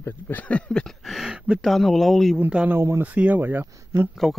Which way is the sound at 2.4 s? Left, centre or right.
Right.